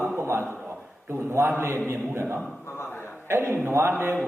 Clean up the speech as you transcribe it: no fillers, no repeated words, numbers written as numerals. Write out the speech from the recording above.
ဥပမာဆိုတော့တို့နွားလှည်းမြင်မှုတယ်နော် မှန်ပါဗျာ။ အဲ့ဒီနွားလှည်း။